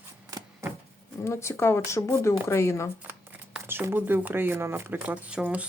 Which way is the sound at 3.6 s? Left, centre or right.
Right.